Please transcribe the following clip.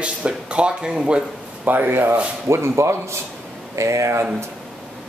The caulking by wooden bungs, and